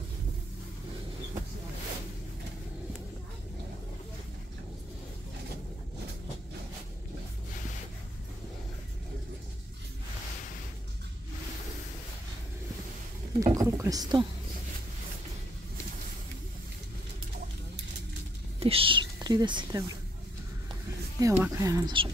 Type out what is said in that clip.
I koliko je 100? Tiš, 30 eura. I ovakav jedan za.